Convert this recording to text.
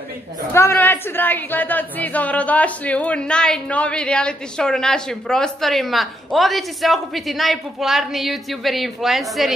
Dobro večer, dragi gledaoci, dobrodošli u najnoviji reality show na našim prostorima. Ovdje će se okupiti najpopularniji youtuberi i influenceri.